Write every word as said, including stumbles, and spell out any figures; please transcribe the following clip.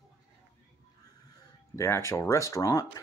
The actual restaurant.